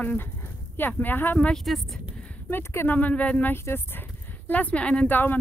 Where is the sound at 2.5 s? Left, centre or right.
Left.